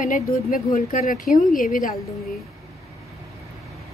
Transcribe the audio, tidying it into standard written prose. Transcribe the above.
मैंने दूध में घोल कर रखी हूँ, ये भी डाल दूँगी।